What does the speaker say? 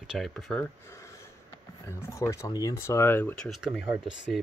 which I prefer. And of course on the inside, which is going to be hard to see,